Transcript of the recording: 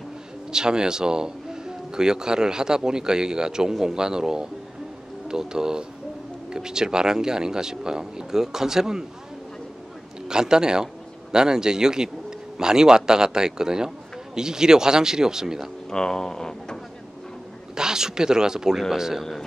참여해서 그 역할을 하다 보니까 여기가 좋은 공간으로 또 더 빛을 발한 게 아닌가 싶어요. 그 컨셉은 간단해요. 나는 이제 여기 많이 왔다 갔다 했거든요. 이 길에 화장실이 없습니다. 다 숲에 들어가서 볼일 봤어요.